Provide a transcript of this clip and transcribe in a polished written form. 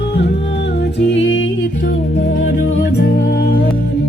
আজি তোমার দান।